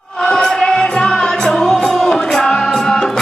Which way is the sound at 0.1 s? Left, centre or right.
Centre.